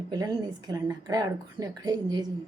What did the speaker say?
పిల్లల్ని తీసుకెళ్ళండి, అక్కడే ఆడుకోండి, అక్కడే ఎంజాయ్ చేయండి.